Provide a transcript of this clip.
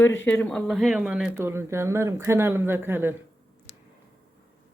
Görüşerim. Allah'a emanet olun canlarım. Kanalımda kalın.